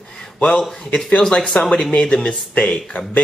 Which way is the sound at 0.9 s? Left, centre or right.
Centre.